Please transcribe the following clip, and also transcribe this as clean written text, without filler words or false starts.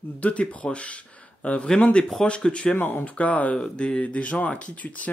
De tes proches. Vraiment des proches que tu aimes, en tout cas des gens à qui tu tiens.